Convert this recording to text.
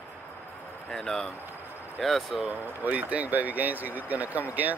And yeah, so what do you think, Baby Gaines? You gonna come again?